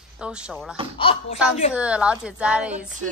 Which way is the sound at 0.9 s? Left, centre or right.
Centre.